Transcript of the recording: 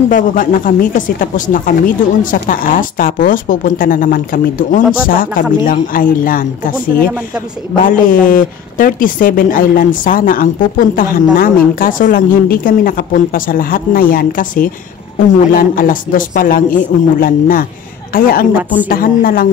Bababa na kami kasi tapos na kami doon sa taas. Tapos pupunta na naman kami doon sa kabilang island. Kasi bale 37 island sana ang pupuntahan namin. Kaso lang hindi kami nakapunta sa lahat na yan kasi umulan, alas 2 pa lang eh umulan na. Kaya ang napuntahan na lang